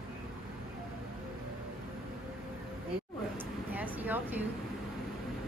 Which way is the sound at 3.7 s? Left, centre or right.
Centre.